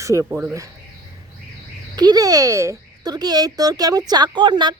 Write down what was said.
শুয়ে পড়বে। কি রে, তোর কি আমি চাকর না?